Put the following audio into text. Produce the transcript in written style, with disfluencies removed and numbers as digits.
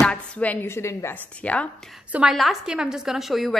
That's when you should invest. Yeah. So my last game, I'm just going to show you.